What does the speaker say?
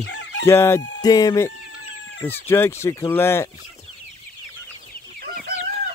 God damn it. The structure collapsed.